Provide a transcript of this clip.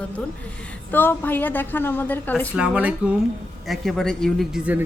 নতুন। তো ভাইয়া দেখান আমাদের কালেকশন। আসসালামু আলাইকুম। একেবারে ইউনিক ডিজাইনের।